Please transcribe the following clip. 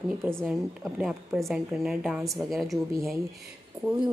अपने आप को प्रेजेंट करना है, डांस वगैरह जो भी है ये कोई।